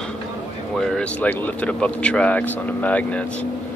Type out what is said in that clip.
Where it's like lifted above the tracks on the magnets.